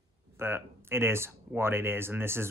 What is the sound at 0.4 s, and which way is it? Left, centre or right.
Speech, right.